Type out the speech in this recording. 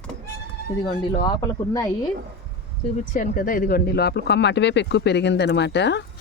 ఇదిగోండి లోపలకు ఉన్నాయి, చూపించాను కదా. ఇదిగోండి లోపల కొమ్మ అటువైపు ఎక్కువ పెరిగిందనమాట.